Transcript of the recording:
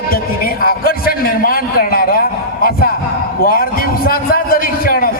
पद्धतीने आकर्षण निर्माण करणारा असा वाढदिवसाचा जरी क्षण.